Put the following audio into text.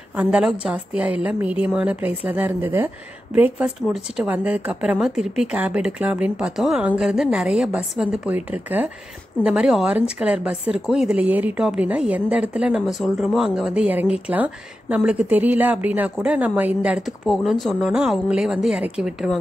அந்தளவுக்கு ஜாஸ்தியாக இல்லை, மீடியமான ப்ரைஸில் தான் இருந்தது. பிரேக்ஃபாஸ்ட் முடிச்சுட்டு வந்ததுக்கப்புறமா திருப்பி கேப் எடுக்கலாம் அப்படின்னு பார்த்தோம். அங்கேருந்து நிறைய பஸ் வந்து போயிட்டுருக்கு. இந்த மாதிரி orange colour bus இருக்கும். இதில் ஏறிட்டோம் அப்படின்னா எந்த இடத்துல நம்ம சொல்கிறோமோ அங்கே வந்து இறங்கிக்கலாம். நம்மளுக்கு தெரியல அப்படின்னா கூட நம்ம இந்த இடத்துக்கு போகணும்னு சொன்னோன்னா அவங்களே வந்து இறக்கி விட்டுருவாங்க.